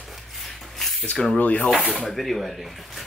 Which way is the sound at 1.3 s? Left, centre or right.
Left.